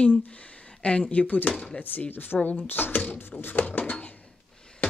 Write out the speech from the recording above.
And you put it, let's see, the front, front, front, front, okay.